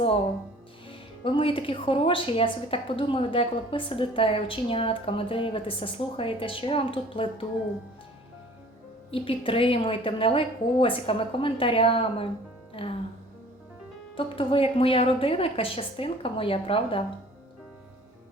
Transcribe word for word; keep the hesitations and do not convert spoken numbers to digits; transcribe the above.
Слово. Ви мої такі хороші, я собі так подумаю, деколи ви сидите оченятками, дивитеся, слухаєте, що я вам тут плету. І підтримуєте мене лайкосиками, коментарями. Тобто ви як моя родина, якась частинка моя, правда?